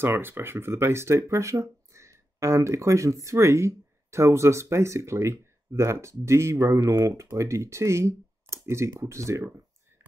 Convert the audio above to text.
Our expression for the base state pressure. And equation 3 tells us basically that d rho naught by dt is equal to 0.